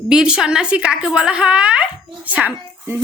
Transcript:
বীর সন্ন্যাসী কাকে বলা হয়?